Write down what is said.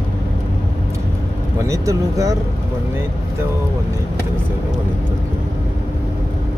Bonito lugar, bonito, bonito, se ve bonito aquí.